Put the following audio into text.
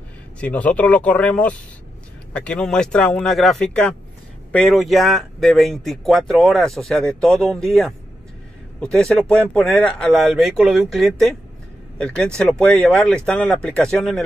Si nosotros lo corremos, aquí nos muestra una gráfica, pero ya de 24 horas, o sea, de todo un día. Ustedes se lo pueden poner al vehículo de un cliente. El cliente se lo puede llevar, le instalan la aplicación en el